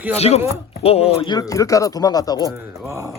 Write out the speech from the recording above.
지금 이렇게 하다 도망갔다고? 네, 와.